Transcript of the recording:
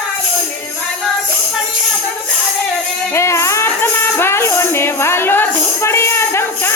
હે હાથમાં ભાલો ને વાલો ધૂપડિયા ધમકા.